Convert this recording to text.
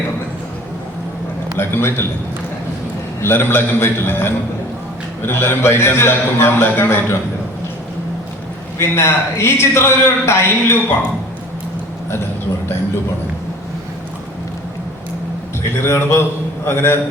Black and white അല്ലേ? എല്ലാവരും black and white അല്ലേ? ഞാൻ, ഇവരെല്ലാവരും വൈറ്റ് ആൻഡ് ബ്ലാക്കും ഞാൻ ബ്ലാക്ക് ആൻഡ് വൈറ്റും ആണ്. പിന്നെ ഈ ചിത്രം ഒരു ടൈം ലൂപ്പാണ്. അല്ല, ടൈം ലൂപ്പാണ്. ട്രെയിലർ കാണുമ്പോൾ അങ്ങനെ.